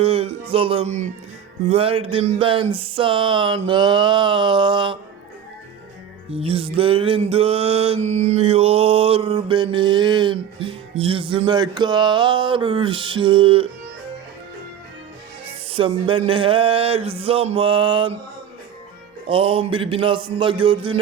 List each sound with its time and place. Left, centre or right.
0.0 s music: right
2.7 s a sound: centre
6.3 s music: right
15.7 s music: centre
19.3 s music: centre